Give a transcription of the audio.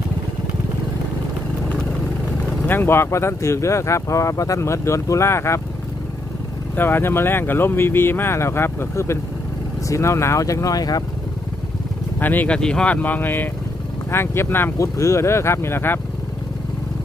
ยังบอกบ่ทันถืกเด้อครับ เพราะว่าบ่ทันหมดเดือนตุลาครับ แต่ว่ายามมื้อแลงก็ลมวีวีมาแล้วครับ ก็คือเป็นสีหนาวๆ จักหน่อยครับ อันนี้ก็สิฮอดหม่องไอ้อ่างเก็บน้ำกุดผือเด้อครับ นี่แหละครับ